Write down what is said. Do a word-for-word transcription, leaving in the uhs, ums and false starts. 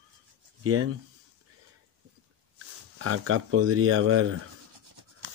Bien, acá podría haber.